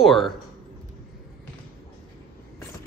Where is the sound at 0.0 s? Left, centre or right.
Centre.